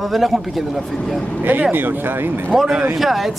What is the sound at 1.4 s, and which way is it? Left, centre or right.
Speech, right.